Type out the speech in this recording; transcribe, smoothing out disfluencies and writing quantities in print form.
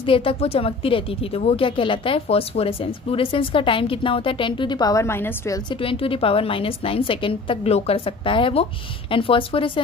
देर तक वो चमकती रहती थी, तो वो क्या कहलाता है? फॉस्फोरेसेंस। फ्लोरेसेंस का टाइम कितना होता है? 10 to the power -12 से 10 to the power -9 second तक ग्लो कर सकता है वो। And phosphorescence.